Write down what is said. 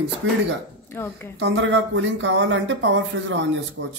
స్పీడ్గా తొందరగా కూలింగ్ కావాలంటే power freezer on చేసుకోవచ్చు.